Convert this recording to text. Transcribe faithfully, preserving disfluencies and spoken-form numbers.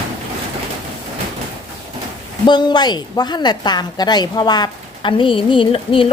เบิ่งไว้บ่ทันได้ตามก็ได้เพราะว่าอันนี้นี่นี่。